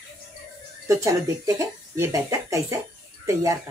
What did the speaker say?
तो चलो देखते हैं ये बैटर कैसे तैयार।